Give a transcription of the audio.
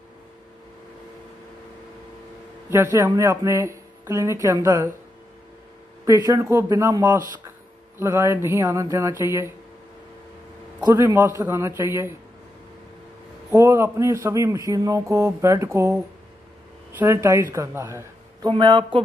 जैसे हमने अपने क्लिनिक के अंदर पेशेंट को बिना मास्क लगाए नहीं आना देना चाहिए, खुद ही मास्क लगाना चाहिए और अपनी सभी मशीनों को, बेड को सैनिटाइज करना है। तो मैं आपको।